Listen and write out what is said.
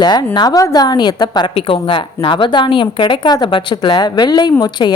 நவதானியத்தை பரப்பிக்கோங்க. நவதானியம் கிடைக்காத பட்சத்துல வெள்ளை மொச்சையை